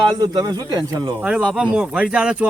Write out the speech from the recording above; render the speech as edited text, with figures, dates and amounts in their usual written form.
હાલ દઉં, તમે શું ટેન્શન લો? અરે બાપા, મોંઘવારી ચાલે.